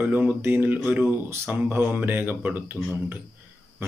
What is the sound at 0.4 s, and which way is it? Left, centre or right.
Speech, right.